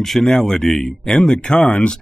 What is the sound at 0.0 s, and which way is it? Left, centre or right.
Speech, centre.